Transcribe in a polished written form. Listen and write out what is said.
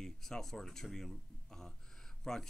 South Florida Tribune broadcast.